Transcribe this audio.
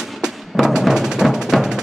(no speech)